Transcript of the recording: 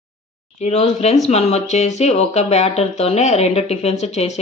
ఈరోజు ఫ్రెండ్స్ మనం వచ్చేసి ఒక బ్యాటర్తోనే రెండు టిఫిన్స్ చేసే.